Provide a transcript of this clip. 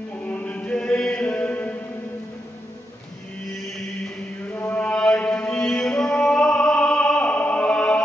Und delen. Gira, gira.